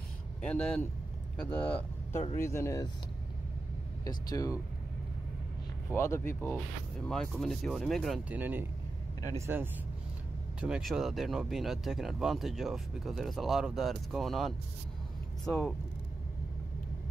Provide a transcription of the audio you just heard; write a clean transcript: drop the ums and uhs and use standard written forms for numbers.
And then the third reason is for other people in my community or immigrant in any sense, to make sure that they're not being taken advantage of, because there is a lot of that that's going on. So.